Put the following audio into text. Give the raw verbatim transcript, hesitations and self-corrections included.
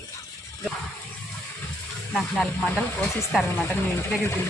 నాకు నాలుగు మండలు కోసిస్తారనమాట. నేను ఇంటి దగ్గరికి.